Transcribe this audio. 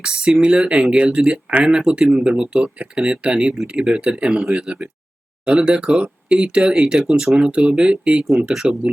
Similar angle যদি আয়না প্রতিবিম্বের মতো এখানে টানি দুইটি, এভাবে তার এমন হয়ে যাবে। তাহলে দেখো এইটার এইটা কোণ সমান হতে হবে, এই কোণটা সবগুলো।